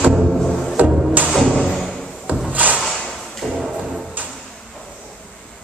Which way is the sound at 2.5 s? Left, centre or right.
Right.